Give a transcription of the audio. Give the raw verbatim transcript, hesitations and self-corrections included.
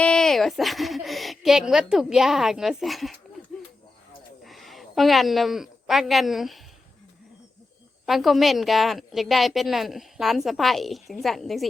ว่าซะ เก่งเบิดทุกอย่างว่าซะ บางอันน่ะบางกัน บางคอมเมนต์ก็อยากได้เป็นนั่นร้านสะใภ้จังซั่นจังซี่.